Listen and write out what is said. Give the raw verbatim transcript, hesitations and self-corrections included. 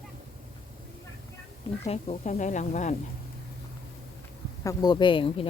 นี่ใช้ปลูกทางใดหลังบ้าน ผักบัวแบงพี่น้อง.